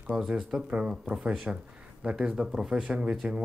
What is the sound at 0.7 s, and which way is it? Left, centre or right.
Speech, right.